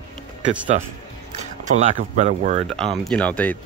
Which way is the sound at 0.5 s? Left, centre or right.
Right.